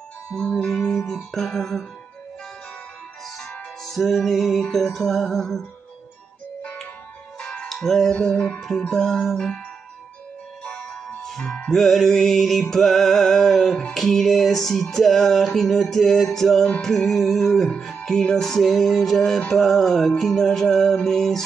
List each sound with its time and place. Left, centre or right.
0.4 s music: centre
3.3 s music: centre
6.6 s music: centre
11.2 s music: centre